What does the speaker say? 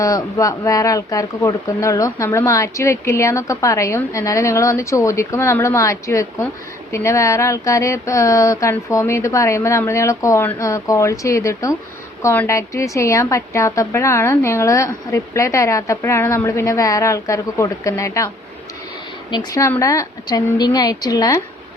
വേറെ ആൾക്കാർക്ക് കൊടുക്കുന്നുള്ളൂ. നമ്മൾ മാറ്റി വെക്കില്ല എന്നൊക്കെ പറയും, എന്നാലും നിങ്ങൾ വന്ന് ചോദിക്കുമ്പോൾ നമ്മൾ മാറ്റി വെക്കും. പിന്നെ വേറെ ആൾക്കാർ കൺഫേം ചെയ്ത് പറയുമ്പോൾ നമ്മൾ നിങ്ങളെ കോൾ ചെയ്തിട്ടും കോണ്ടാക്റ്റ് ചെയ്യാൻ പറ്റാത്തപ്പോഴാണ്, നിങ്ങൾ റിപ്ലൈ തരാത്തപ്പോഴാണ് നമ്മൾ പിന്നെ വേറെ ആൾക്കാർക്ക് കൊടുക്കുന്നത് കേട്ടോ. നെക്സ്റ്റ് നമ്മുടെ ട്രെൻഡിങ് ആയിട്ടുള്ള